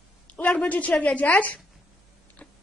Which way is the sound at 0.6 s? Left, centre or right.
Left.